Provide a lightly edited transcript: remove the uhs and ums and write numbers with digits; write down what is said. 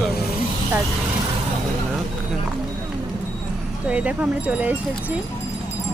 তো এই দেখো আমরা চলে এসেছি।